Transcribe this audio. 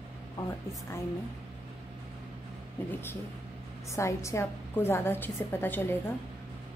और इस आई में ये देखिए, साइड से आपको ज़्यादा अच्छे से पता चलेगा।